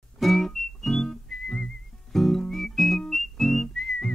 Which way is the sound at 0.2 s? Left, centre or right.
Centre.